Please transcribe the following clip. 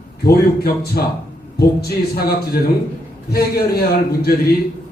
교육 격차, 복지 사각지대 등 해결해야 할 문제들이